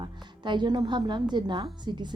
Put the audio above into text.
তাই জন্য ভাবলাম যে না, সিটি।